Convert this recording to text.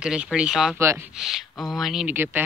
It is pretty soft, but oh, I need to get back.